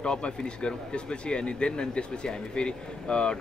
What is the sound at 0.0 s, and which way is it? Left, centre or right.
Speech, left.